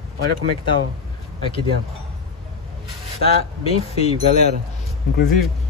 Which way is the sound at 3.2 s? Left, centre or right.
Centre.